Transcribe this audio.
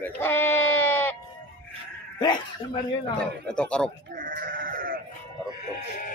Ito karop. Karop to.